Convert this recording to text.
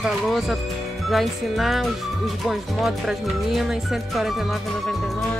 Louça, já ensinar os bons modos para as meninas, R$ 149,99.